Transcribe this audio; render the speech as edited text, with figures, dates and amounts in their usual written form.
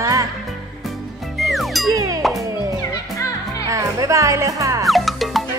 เย้ บ๊ายบายเลยค่ะ